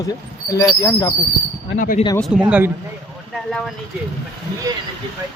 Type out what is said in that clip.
છે, એટલે ધ્યાન રાખવું. આના પછી કાંઈ વસ્તુ મંગાવી. હોન્ડા લાવવાની છે, પણ નથી ભાઈ.